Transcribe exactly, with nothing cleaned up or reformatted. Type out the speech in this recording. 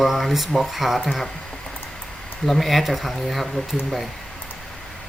List box class นะครับ เราไม่ add จากทางนี้นะครับ ลบทิ้งไป